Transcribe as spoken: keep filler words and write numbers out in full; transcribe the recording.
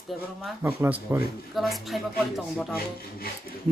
Debbarma. Bo class pori? Class five o pori tongo bo tabuk.